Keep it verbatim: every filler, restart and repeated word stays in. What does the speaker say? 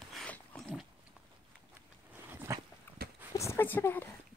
What's, what's the matter?